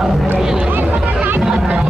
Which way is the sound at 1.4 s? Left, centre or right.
Centre.